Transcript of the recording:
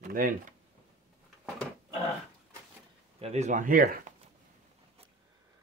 And then got this one here.